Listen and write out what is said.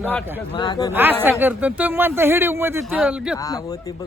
असं करतो तुम्ही म्हणता हिडीव मध्ये तेल घेत नाही. ते.